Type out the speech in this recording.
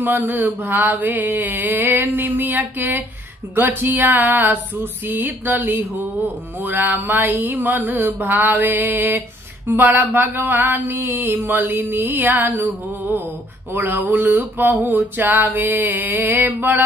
मन भावे। निमिया के गछिया सुशीतली हो मोरा माई मन भावे। बड़ा भगवानी मलिनियान हो ओढ़उल पहुँचावे। बड़ा।